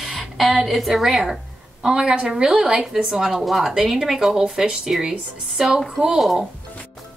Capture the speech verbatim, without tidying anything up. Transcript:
And it's a rare. Oh my gosh, I really like this one a lot. They need to make a whole fish series. So cool.